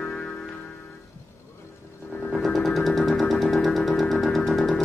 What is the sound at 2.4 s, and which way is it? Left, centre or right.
Music, centre.